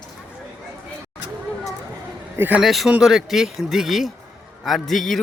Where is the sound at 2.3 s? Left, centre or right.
Right.